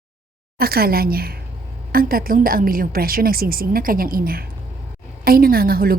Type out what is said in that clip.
Akala niya, ang 300 milyong presyo ng singsing ng kanyang ina ay nangangahulugan.